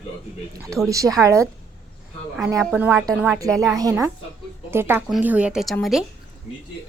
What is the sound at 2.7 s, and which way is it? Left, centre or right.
A woman's voice, centre.